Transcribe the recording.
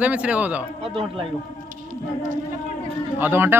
ମିଶିରେ କହୁଛ? ଅଧଘଣ୍ଟା ଲାଗିବ। ଅଧଘଣ୍ଟା।